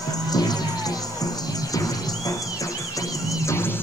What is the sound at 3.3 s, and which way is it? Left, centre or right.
Music, left.